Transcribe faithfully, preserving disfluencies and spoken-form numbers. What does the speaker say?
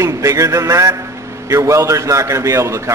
Bigger than that, your welder's not gonna be able to